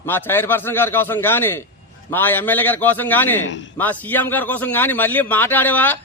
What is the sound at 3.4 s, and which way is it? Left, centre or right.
Speech, left.